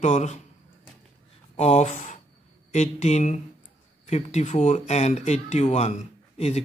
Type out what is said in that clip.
Of 18, 54 and 81 is.